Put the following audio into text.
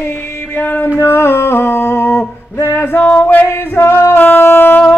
Maybe I don't know. There's always hope.